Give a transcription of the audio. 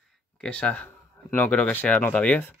Que esa no creo que sea nota 10.